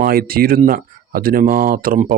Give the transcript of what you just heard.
തീരുന്ന അതിനു മാത്രം.